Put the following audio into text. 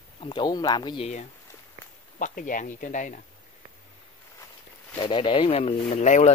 Ông chủ ông làm cái gì bắt cái vàng gì trên đây nè. Để mình leo lên.